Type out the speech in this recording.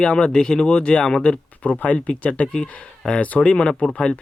আমরা দেখে নেব যে আমাদের প্রোফাইল পিকচারটা কি, সরি মানে প্রোফাইল।